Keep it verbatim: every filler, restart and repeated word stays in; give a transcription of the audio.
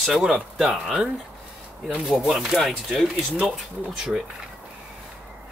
So what I've done, you know, well, what I'm going to do is not water it.